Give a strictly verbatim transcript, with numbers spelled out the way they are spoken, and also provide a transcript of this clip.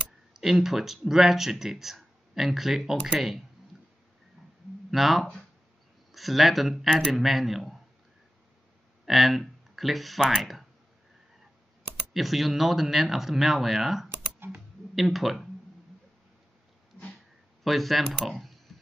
Input regedit and click OK. Now select the edit menu and click Find. If you know the name of the malware, input. For example,